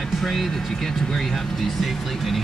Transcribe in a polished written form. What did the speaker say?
I pray that you get to where you have to be safely and you